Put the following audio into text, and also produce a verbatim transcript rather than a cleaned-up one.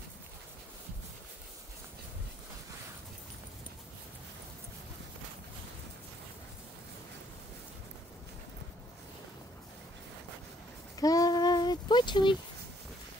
Good boy, Chewy.